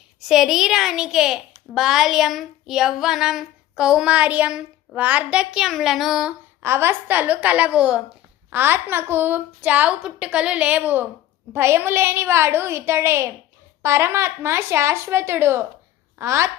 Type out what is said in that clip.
శరీరానికే బాల్యం, యవ్వనం, కౌమార్యం, వార్ధక్యంలను అవస్థలు కలవు. ఆత్మకు చావు పుట్టుకలు లేవు. భయము లేనివాడు ఇతడే. పరమాత్మ శాశ్వతుడు. ఆత్మ.